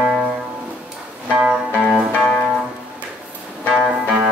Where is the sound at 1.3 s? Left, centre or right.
Right.